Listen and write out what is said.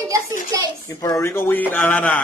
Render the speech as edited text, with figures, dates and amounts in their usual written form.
Just in case. In Puerto Rico we eat a lot of